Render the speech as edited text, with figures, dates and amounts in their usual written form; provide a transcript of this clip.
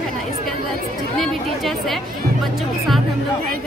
है ना। इसके बाद जितने भी टीचर्स हैं, बच्चों के साथ हम लोग घर।